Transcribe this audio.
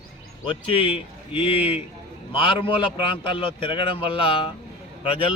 వచ్చి ఈ మారుమూల ప్రాంతాల్లో తిరగడం వల్ల ప్రజల్లో.